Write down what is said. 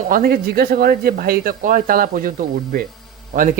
অনেকে জিজ্ঞাসা করে যে ভাই এটা কয় তালা পর্যন্ত উঠবে? অনেকে।